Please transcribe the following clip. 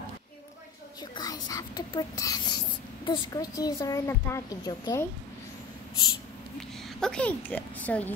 You guys have to pretend the squishies are in the package, okay? Shh. Okay, good. So you